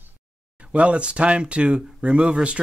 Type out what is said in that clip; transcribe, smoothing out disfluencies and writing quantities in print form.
Well, it's time to remove restrictions.